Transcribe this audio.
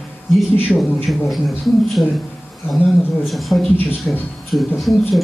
Есть еще одна очень важная функция, она называется фотическая функция. Это функция,